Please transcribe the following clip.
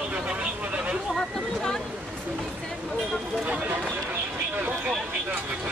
Muhatabı çağırın.